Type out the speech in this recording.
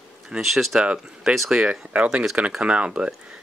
And it's just basically, I don't think it's going to come out, but